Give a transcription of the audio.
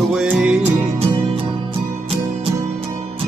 Away.